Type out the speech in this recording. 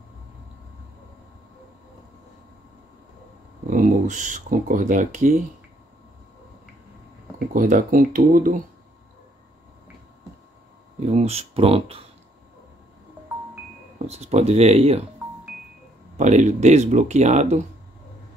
Vamos concordar aqui. Concordar com tudo. E vamos pronto. Vocês podem ver aí, ó. Aparelho desbloqueado.